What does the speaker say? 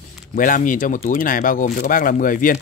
15.000 cho một túi như này, bao gồm cho các bác là 10 viên.